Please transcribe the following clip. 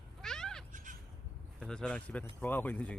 그래서 저랑 집에 다시 돌아가고 있는 중입니다.